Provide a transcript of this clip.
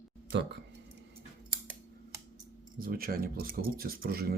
Так. Звичайні плоскогубці з пружиною.